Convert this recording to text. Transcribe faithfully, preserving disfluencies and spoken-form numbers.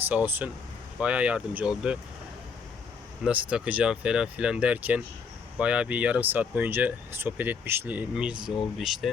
Sağ olsun bayağı yardımcı oldu. Nasıl takacağım falan filan derken bayağı bir yarım saat boyunca sohbet etmişliğimiz oldu işte.